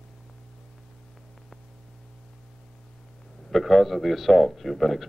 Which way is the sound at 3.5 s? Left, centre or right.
Centre.